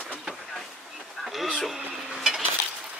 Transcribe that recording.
Eso.